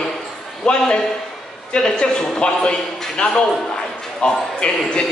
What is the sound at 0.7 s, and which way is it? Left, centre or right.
A man's voice, left.